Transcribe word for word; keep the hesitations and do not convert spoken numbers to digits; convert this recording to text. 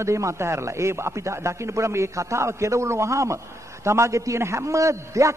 දේම අතහැරලා ඒ අපි දකින්න පුළුවන් මේ කතාව කෙරවුණු වහාම තමාගේ තියෙන හැම දෙයක්.